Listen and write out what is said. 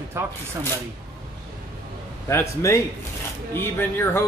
Talk to somebody. That's me, Eben, your host.